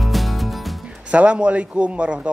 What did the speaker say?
Assalamualaikum.